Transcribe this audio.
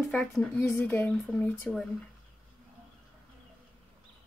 In fact, an easy game for me to win.